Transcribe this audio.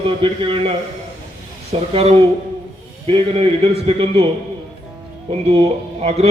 ಬೇಡಿಕೆಗಳನ್ನ ಸರ್ಕಾರವು ಬೇಗನೆ ಈಡೇರಿಸಬೇಕೆಂದು ಒಂದು ಆಗ್ರಹ.